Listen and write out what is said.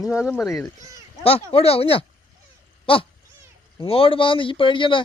വാദം പറയരുത്. വാ, ഓടുവാ കുഞ്ഞാ, വാ ഇങ്ങോട്ട് വാന്ന്. ഈ പേടിക്കണ്ടേ.